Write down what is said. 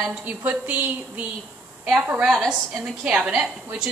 And you put the apparatus in the cabinet, which